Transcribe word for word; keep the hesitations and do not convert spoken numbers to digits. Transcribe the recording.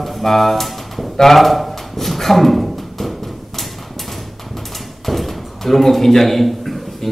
마다, 수캄 이런 거 굉장히.